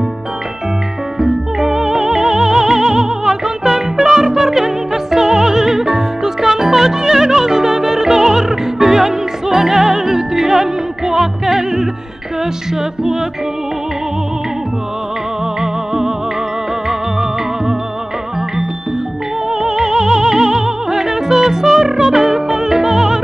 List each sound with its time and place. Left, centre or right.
1.2 s music: centre
15.6 s music: centre
19.6 s music: centre